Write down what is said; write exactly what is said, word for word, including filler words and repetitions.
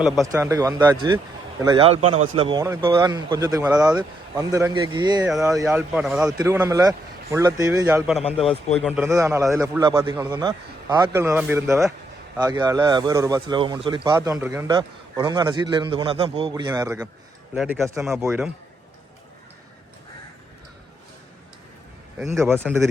Bus ஸ்டாண்டுக்கு வந்தாச்சு. இல்லை யாழ்ப்பாணம் பஸ்ஸில் போகணும். இப்போ தான் கொஞ்சத்துக்கு மேலே, அதாவது வந்து இறங்கியே, அதாவது யாழ்ப்பாணம், அதாவது திருவண்ணாமலை முல்லைத்தீவு யாழ்ப்பாணம் அந்த பஸ் போய் கொண்டிருந்தது. ஆனால் அதில் ஃபுல்லாக பார்த்தீங்கன்னு சொன்னால் ஆட்கள் நிரம்பி இருந்தவ. ஆகையால் வேற ஒரு பஸ்ஸில் போகணும்னு சொல்லி பார்த்தோன்னு இருக்கேன்டா. ஒழுங்கான சீட்டில் இருந்து போனால் தான் போகக்கூடிய மாதிரி இருக்கும், இல்லாட்டி கஷ்டமாக போயிடும். எங்கே பஸ்?